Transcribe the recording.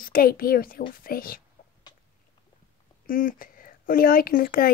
Escape here, silverfish. Only I can escape.